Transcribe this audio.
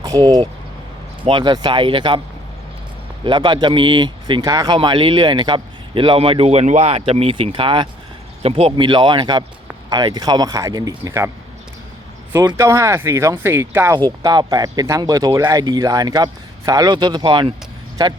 โค มอเตอร์ไซค์นะครับ แล้วก็จะมีสินค้าเข้ามาเรื่อยๆนะครับ เดี๋ยวเรามาดูกันว่าจะมีสินค้า จำพวกมีล้อนะครับ อะไรจะเข้ามาขายกันอีกนะครับ 0954249698 เป็นทั้งเบอร์โทรและ ID Line นะครับ สาโรจน์ทศพรชัด